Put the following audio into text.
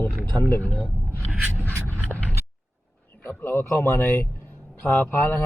งถึงชั้นหนึ่งนะ ครับเราก็เข้ามาใน car park นะฮะ